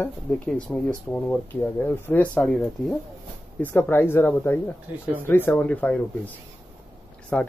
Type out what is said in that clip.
देखिए इसमें ये स्टोन वर्क किया गया है, फ्रेश साड़ी रहती है। इसका प्राइस ज़रा बताइए। 375 रुपीज़।